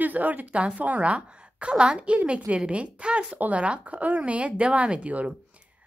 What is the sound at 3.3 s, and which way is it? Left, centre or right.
Speech, right.